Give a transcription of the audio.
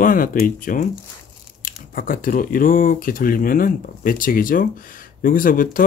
또 하나 또 있죠. 바깥으로 이렇게 돌리면은 매책이죠. 여기서부터.